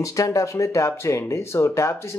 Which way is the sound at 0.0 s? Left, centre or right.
Left.